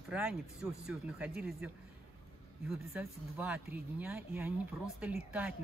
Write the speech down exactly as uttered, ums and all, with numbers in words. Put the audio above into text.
Шафране, все, все находились. И вы представляете, два-три дня, и они просто летать.